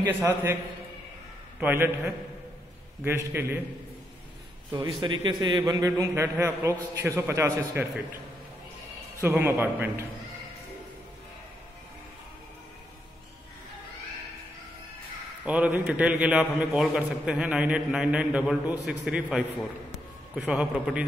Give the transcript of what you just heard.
के साथ एक टॉयलेट है गेस्ट के लिए। तो इस तरीके से ये 1 बेडरूम फ्लैट है, approx 650 square feet, Shubham apartment. और अधिक डिटेल के लिए आप हमें कॉल कर सकते हैं 9899226354। कुशवाहा प्रॉपर्टीज।